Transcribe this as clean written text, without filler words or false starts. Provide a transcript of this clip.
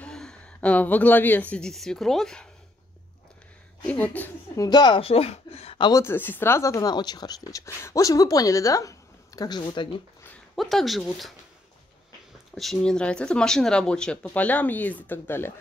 Во главе сидит свекровь. И вот, ну да, что. А вот сестра Азата, она очень хорошая девочка. В общем, вы поняли, да, как живут они? Вот так живут. Очень мне нравится. Это машина рабочая, по полям ездит и так далее.